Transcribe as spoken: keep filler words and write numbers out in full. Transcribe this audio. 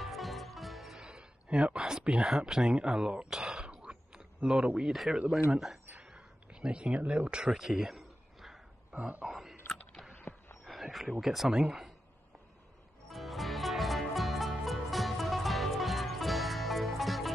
Yep, it's been happening a lot. A lot of weed here at the moment. It's making it a little tricky, but hopefully we'll get something.